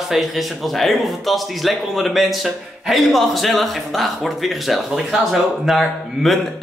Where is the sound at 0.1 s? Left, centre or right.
Centre.